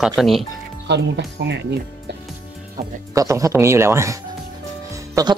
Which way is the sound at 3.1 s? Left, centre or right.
Centre.